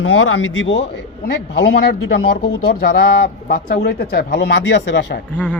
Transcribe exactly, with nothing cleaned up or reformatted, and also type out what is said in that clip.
নর আমি দিব, অনেক ভালো মানের দুইটা নর কবুতর, যারা বাচ্চা উড়াইতে চায়, ভালো মাদি আছে বাসায়। হুম।